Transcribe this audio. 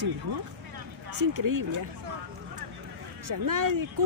¿No? Es increíble, ¿eh? O sea, nadie.